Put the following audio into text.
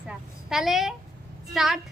আচ্ছা, তাহলে স্টার্ট।